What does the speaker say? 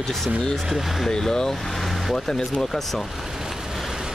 De sinistro, leilão ou até mesmo locação.